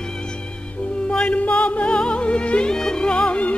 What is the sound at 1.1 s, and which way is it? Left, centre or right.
Music, left.